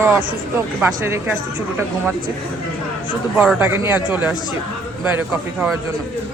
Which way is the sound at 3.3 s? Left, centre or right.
Centre.